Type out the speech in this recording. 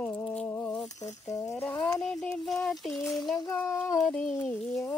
पुतरा रे डिबटी लगा री।